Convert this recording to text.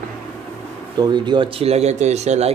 तो वीडियो अच्छी लगे तो इसे लाइक।